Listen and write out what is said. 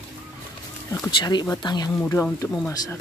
Aku cari batang yang muda untuk memasak.